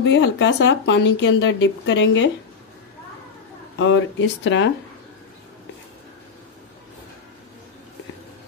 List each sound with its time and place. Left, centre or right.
0.0 s speech: left
3.7 s speech: left